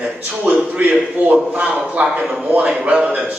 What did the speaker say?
At 2 and 3 and 4 and 5 o'clock in the morning, rather than